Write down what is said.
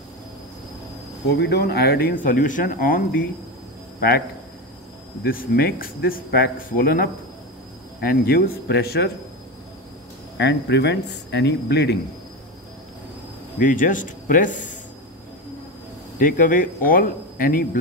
Povidone iodine solution on the pack. This makes this pack swollen up and gives pressure and prevents any bleeding. We just press, take away all any